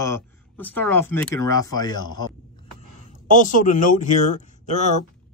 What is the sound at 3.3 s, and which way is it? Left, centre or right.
Speech, left.